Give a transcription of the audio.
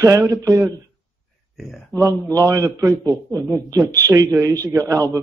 Crowd appeared. Yeah. Long line of people, and they got CDs, they got albums.